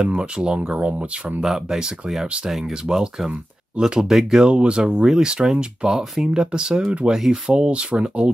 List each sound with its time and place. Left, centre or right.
0.2 s speech: right
1.4 s speech: centre; by 3.9 s right
4.1 s speech: centre
4.4 s speech: right